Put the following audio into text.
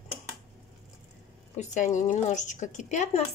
Пусть они немножечко кипят на